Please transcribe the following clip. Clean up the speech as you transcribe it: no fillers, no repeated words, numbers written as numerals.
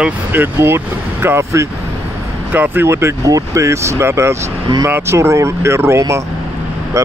A good coffee, coffee with a good taste that has natural aroma. That